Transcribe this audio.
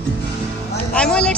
Imo, let's.